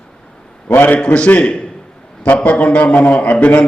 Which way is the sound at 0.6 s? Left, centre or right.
Left.